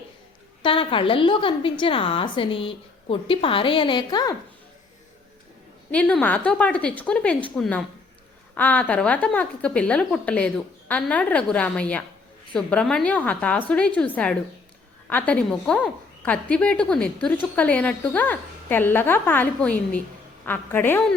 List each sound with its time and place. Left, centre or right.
0.6 s a woman's voice: left
5.9 s a woman's voice: centre